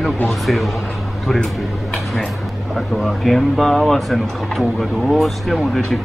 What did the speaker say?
の剛性を取れるということですね。あとは現場合わせの加工がどうしても出て